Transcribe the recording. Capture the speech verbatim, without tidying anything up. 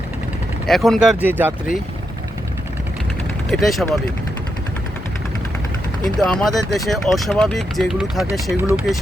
এখনকার যে যাত্রী, এটাই স্বাভাবিক। কিন্তু আমাদের দেশে অস্বাভাবিক যেগুলো থাকে সেগুলোকে।